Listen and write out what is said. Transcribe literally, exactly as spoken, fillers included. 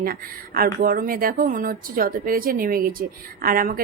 না। আর গরমে দেখো মনে হচ্ছে যত পেরেছে নেমে গেছে। আর আমাকে।